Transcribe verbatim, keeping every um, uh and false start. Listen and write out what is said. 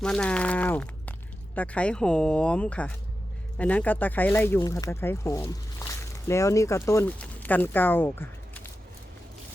มะนาว ตะไคร้หอมค่ะ อันนั้นก็ตะไคร้ไล่ยุงค่ะ ตะไคร้หอม แล้วนี่ก็ต้นกันเกาค่ะ